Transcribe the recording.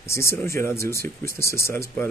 Assim serão gerados os recursos necessários para